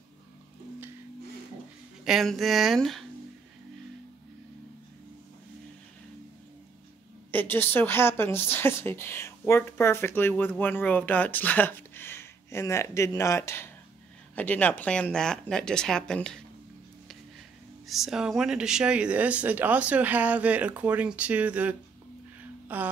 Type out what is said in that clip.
And then it just so happens that it worked perfectly with one row of dots left, and that did not, I did not plan that. That just happened. So I wanted to show you this. I also have it according to the